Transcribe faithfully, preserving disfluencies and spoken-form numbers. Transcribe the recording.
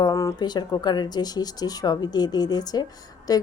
Pressure কুকারের যে শীষ টিশ সবই দিয়ে দিয়ে দিয়েছে। তো।